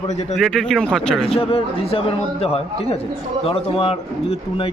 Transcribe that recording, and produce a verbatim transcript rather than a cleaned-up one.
যেটা রেটের কিরম খরচা রয়েছে? রিজার্ভের রিজার্ভের মধ্যে হয়, ঠিক আছে। ধরো তোমার যদি টু নাইট।